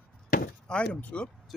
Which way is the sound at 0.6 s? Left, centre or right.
Centre.